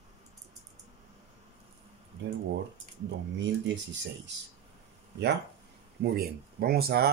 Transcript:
Del Word 2016. ¿Ya? Muy bien. Vamos a